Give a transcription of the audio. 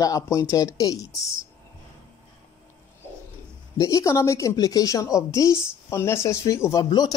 Appointed aides. The economic implication of this unnecessary overbloated